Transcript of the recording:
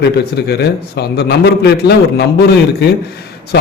Plate வச்சுருக்காரு. So அந்த number பிளேட்டில் ஒரு நம்பரும் இருக்குது. ஸோ